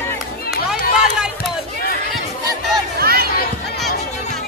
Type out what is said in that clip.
Line ball, line ball.